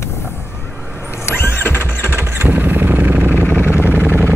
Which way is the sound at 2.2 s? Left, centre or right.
Right.